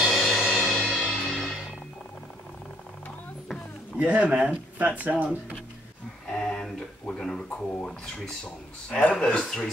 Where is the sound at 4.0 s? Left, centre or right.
Right.